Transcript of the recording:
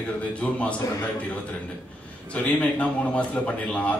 June மாதம் 2022. So ரீமேக்னா 3 மாசத்துல பண்ணிடலாம், 6.